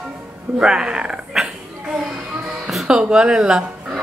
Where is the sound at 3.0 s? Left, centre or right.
Centre.